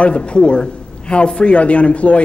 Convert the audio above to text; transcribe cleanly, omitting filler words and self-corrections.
Are the poor? How free are the unemployed?